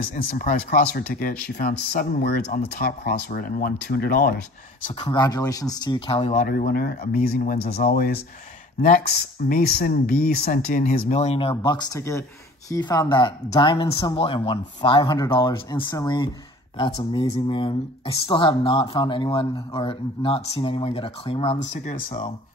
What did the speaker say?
Instant Prize crossword ticket. She found 7 words on the top crossword and won $200. So congratulations to you, Cali Lottery winner. Amazing wins as always. Next, Mason B sent in his Millionaire Bucks ticket. He found that diamond symbol and won $500 instantly. That's amazing, man. I still have not found anyone or not seen anyone get a claimer on this ticket, so.